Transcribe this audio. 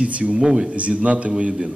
Ці умови з'єднати воєдино.